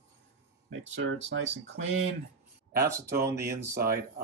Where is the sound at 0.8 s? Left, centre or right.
Right.